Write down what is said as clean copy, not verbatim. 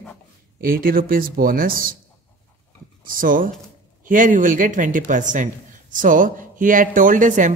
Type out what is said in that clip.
80 rupees bonus. So here you will get 20%. So he had told his